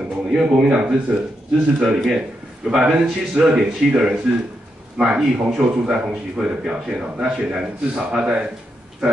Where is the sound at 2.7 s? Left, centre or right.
Centre.